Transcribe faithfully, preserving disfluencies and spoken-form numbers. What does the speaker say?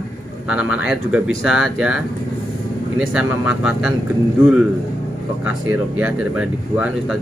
Tanaman air juga bisa aja. Ini saya memanfaatkan gendul bekas sirup ya, daripada dibuang. Ustaz.